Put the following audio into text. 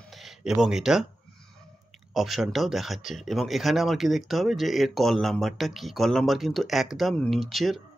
এবং এটা অপশানটাও দেখাচ্ছে। এবং এখানে আমার কি দেখতে হবে যে এর কল নাম্বারটা কি। কল নাম্বার কিন্তু একদম নিচের।